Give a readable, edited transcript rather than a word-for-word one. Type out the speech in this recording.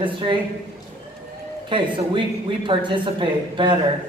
Industry? Okay, so we participate better.